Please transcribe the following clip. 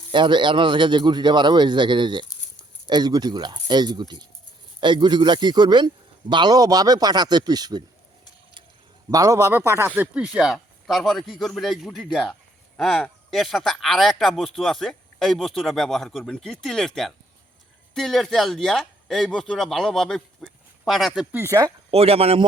এর মাঝে থেকে যে গুটিটা বাড়াবো, এই যে দেখেন, এই যে গুটিগুলা, এই যে গুটি, এই গুটিগুলা কী করবেন, ভালোভাবে পাটাতে পিসবেন। ভালোভাবে পাটাতে পিসা তারপরে কি করবেন, এই গুটিটা, হ্যাঁ, এর সাথে আর একটা বস্তু আছে, এই বস্তুটা ব্যবহার করবেন কি, তিলের তেল। তিলের তেল দিয়া এই বস্তুটা ভালোভাবে পাটাতে পিসা ওইটা মানে।